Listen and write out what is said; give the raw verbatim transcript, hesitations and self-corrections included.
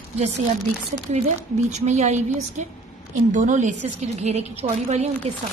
जैसे आप देख सकते हो इधर बीच में ही आई हुई है उसके, इन दोनों लेसेस की जो घेरे की चौड़ी वाली है उनके साथ।